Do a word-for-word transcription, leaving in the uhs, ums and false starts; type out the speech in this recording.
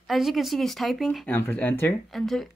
As you can see, he's typing. And press enter. Enter.